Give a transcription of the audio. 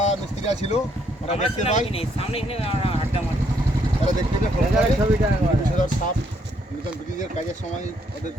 মিস্ত্রিরা ছিল, ওরা দেখতে পায়। সামনে এখানে আড্ডা মারি। ওরা দেখতে পেয়ে বিষধর সাপ নতুন ব্রিজের কাজের সময় ওদের।